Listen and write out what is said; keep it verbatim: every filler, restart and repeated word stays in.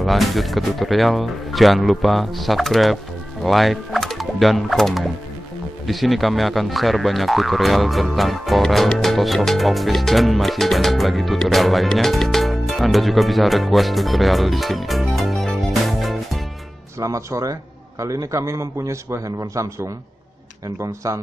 Lanjut ke tutorial, jangan lupa subscribe, like, dan komen. Di sini kami akan share banyak tutorial tentang Corel, Photoshop, Office, dan masih banyak lagi tutorial lainnya. Anda juga bisa request tutorial di sini. Selamat sore. Kali ini kami mempunyai sebuah handphone Samsung. Handphone.